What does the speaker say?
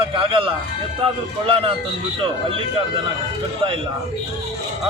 ಆಗಲ್ಲ, ಎತ್ತಾದ್ರೂ ಕೊಳ್ಳೋಣ ಅಂತಂದ್ಬಿಟ್ಟು ಹಳ್ಳಿಕಾರ್ ದನ ಕಟ್ತಾ ಇಲ್ಲ.